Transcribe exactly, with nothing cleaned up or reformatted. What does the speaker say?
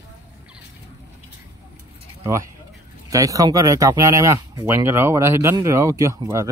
Rồi, cây không có rễ cọc nha anh em nha. Quằn cái rễ vào đây đến cái rễ chưa và.